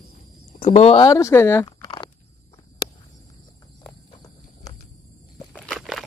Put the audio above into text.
Ke bawah arus kayaknya.